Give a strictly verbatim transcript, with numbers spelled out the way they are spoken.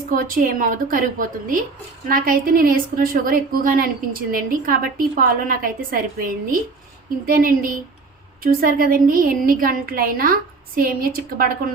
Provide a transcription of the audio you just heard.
వేసుకోవచ్చు, ఏమవదు, కరిగిపోతుంది. నాకైతే నేను వేసుకున్న షుగర్ ఎక్కువగానే అనిపించిందండి, కాబట్టి ఈ పాలు నాకైతే సరిపోయింది. ఇంతేనండి. చూసారు కదండి, ఎన్ని గంటలైనా సేమియా చిక్కబడకుండా.